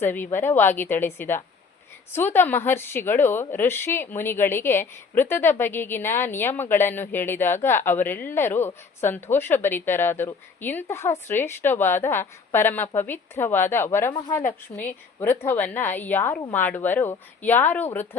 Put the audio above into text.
ಸವಿವರವಾಗಿ ತಿಳಿಸಿದ. ಸೂತ ಮಹರ್ಷಿಗಳು ಋಷಿ ಮುನಿಗಳಿಗೆ ವ್ರತದ ಬಗೆಗಿನ ನಿಯಮಗಳನ್ನು ಹೇಳಿದಾಗ ಅವರೆಲ್ಲರೂ ಸಂತೋಷಭರಿತರಾದರು. ಇಂತಹ ಶ್ರೇಷ್ಠವಾದ ಪರಮ ಪವಿತ್ರವಾದ ವರಮಹಾಲಕ್ಷ್ಮಿ ವ್ರತವನ್ನು ಯಾರು ಮಾಡುವರು, ಯಾರು ವ್ರತ